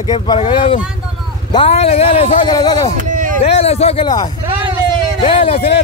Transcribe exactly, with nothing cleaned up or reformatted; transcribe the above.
Que para que vean. Dale, dale, sácala, sácala. Dale, sácala. Dale, dale, acelera.